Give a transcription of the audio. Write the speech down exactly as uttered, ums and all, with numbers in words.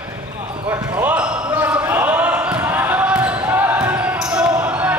喂，好啊！好啊！